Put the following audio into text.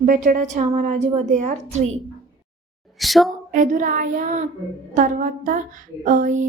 Bettada Chamaraja Wadiyar 3. So Yaduraya తర్వాత ఈ.